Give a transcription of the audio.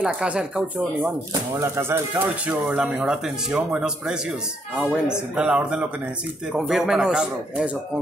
La Casa del Caucho, don Iván. No, la Casa del Caucho, la mejor atención, buenos precios. Ah, bueno. Siempre a la orden lo que necesite. Confírmenos eso.